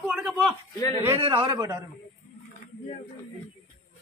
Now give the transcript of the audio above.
வணக்கம் போ. அவரே போயிட்டாரு.